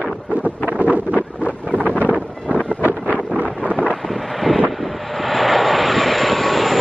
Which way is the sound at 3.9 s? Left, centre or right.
Centre.